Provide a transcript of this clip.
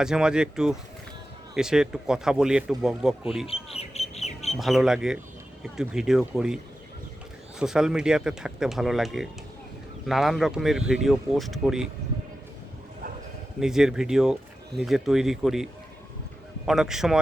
মাঝে মাঝে একটু এসে একটু কথা বলি, একটু বক বক করি, ভালো লাগে, একটু ভিডিও করি। সোশ্যাল মিডিয়াতে থাকতে ভালো লাগে, নানান রকমের ভিডিও পোস্ট করি, নিজের ভিডিও নিজে তৈরি করি। অনেক সময়।